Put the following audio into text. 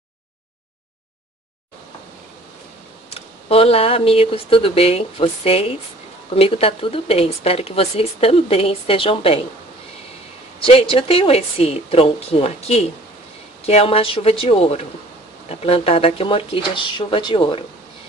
Olá, amigos, tudo bem com vocês? Comigo tá tudo bem, espero que vocês também estejam bem. Gente, eu tenho esse tronquinho aqui, que é uma chuva de ouro. Tá plantada aqui uma orquídea chuva de ouro.